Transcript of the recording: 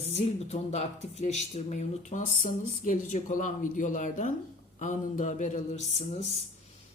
Zil butonunu da aktifleştirmeyi unutmazsanız gelecek olan videolardan anında haber alırsınız.